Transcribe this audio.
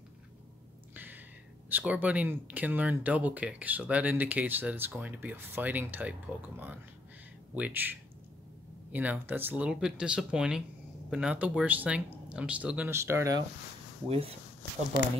Scorbunny can learn Double Kick, so that indicates that it's going to be a fighting type Pokemon, which, you know, that's a little bit disappointing, but not the worst thing. I'm still going to start out with a bunny.